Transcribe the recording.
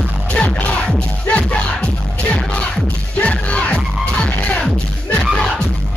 Yes, I. Yes, I. Can I? Can I? I am messed up.